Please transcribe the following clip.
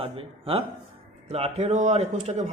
কাটবে। হ্যাঁ, তাহলে 18 আর 21টাকে।